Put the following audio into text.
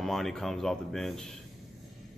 Armani comes off the bench.